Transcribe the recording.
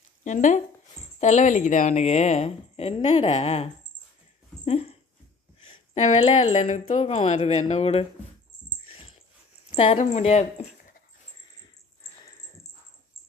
என்ன தலைவலிக்குதா அவனுக்கு? என்னடா? நான் விளையாடல, எனக்கு தூக்கம் வருது, என்ன விடு, தர முடியாது.